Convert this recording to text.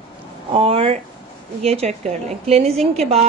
और ये चेक कर लें क्लींजिंग के बाद।